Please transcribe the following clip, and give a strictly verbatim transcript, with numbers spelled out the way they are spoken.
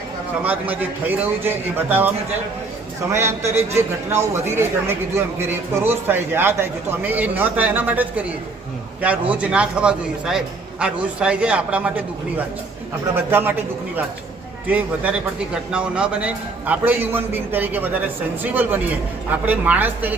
સમાજમાં જે થઈ રહ્યું છે એ બતાવવાનું છે. સમયાંતરે જે ઘટનાઓ વધી રહી છે, એમણે કીધું એમ કે રેપ તો રોજ થાય છે, આ થાય છે, તો અમે એ ન થાય એના માટે જ કરીએ છીએ કે આ રોજ ના થવા જોઈએ. સાહેબ, આ રોજ થાય છે, આપણા માટે દુઃખની વાત છે, આપણા બધા માટે દુઃખની વાત છે. તો એ વધારે પડતી ઘટનાઓ ન બને, આપણે હ્યુમન બિંગ તરીકે વધારે સેન્સિબલ બનીએ, આપણે માણસ તરીકે.